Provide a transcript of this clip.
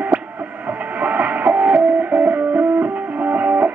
(no speech)